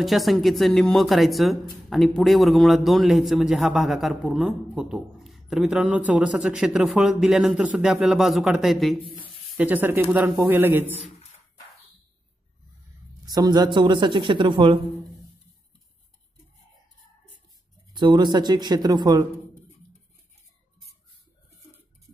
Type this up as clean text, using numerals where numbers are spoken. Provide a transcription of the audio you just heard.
वरच्या संख्येचं निम्म करायचं आणि पुढे वर्गमुळात 2 लिहायचं, म्हणजे हा भागाकार पूर्ण होतो. तर मित्रांनो, चौरसाचं क्षेत्रफळ दिल्यानंतर सुद्धा आपल्याला बाजू काढता येते. त्याच्यासारखे एक उदाहरण पाहूया लगेच. समजा चौरसाचे क्षेत्रफळ.